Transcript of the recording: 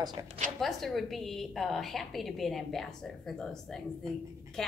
Buster? Well, Buster would be happy to be an ambassador for those things. The